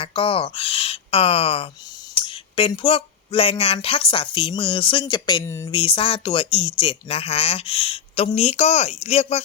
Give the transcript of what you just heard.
ก็ เป็นพวกแรงงานทักษะฝีมือซึ่งจะเป็นวีซ่าตัว E7 นะคะ ตรงนี้ก็เรียกว่า